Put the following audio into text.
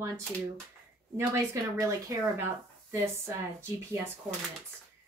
Want to. Nobody's going to really care about this GPS coordinates.